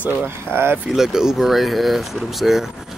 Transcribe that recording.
So happy. Look, the Uber right here. That's what I'm saying.